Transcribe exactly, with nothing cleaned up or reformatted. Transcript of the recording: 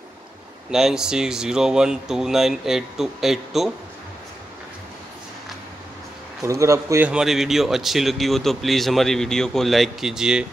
nine six zero one two nine eight two eight two. और अगर आपको ये हमारी वीडियो अच्छी लगी हो तो प्लीज़ हमारी वीडियो को लाइक कीजिए।